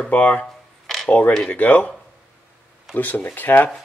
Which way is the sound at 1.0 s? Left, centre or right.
Left.